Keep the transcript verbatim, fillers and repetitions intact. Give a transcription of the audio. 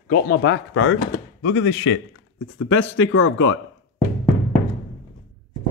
Got my back, bro. Look at this shit. It's the best sticker I've got.